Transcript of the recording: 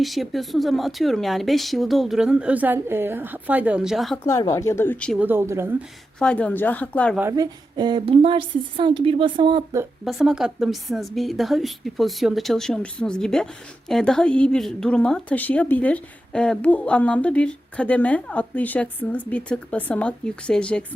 İş yapıyorsunuz ama atıyorum yani 5 yılı dolduranın özel faydalanacağı haklar var ya da 3 yılı dolduranın faydalanacağı haklar var ve bunlar sizi sanki bir basamak atlamışsınız, bir daha üst bir pozisyonda çalışıyormuşsunuz gibi daha iyi bir duruma taşıyabilir. Bu anlamda bir kademe atlayacaksınız, bir tık basamak yükseleceksiniz.